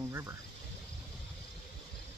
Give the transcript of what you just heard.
River.